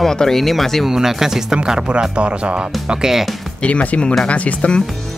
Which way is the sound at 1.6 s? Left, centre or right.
Right.